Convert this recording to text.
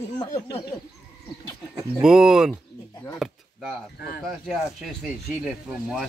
Bun. Da, cu ocazia acestei zile frumoase.